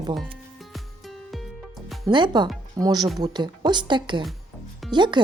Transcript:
Небо може бути ось таке. Яке?